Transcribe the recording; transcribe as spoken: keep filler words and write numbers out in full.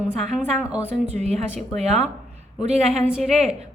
동사 항상 어순 주의하시고요. 우리가 현실을.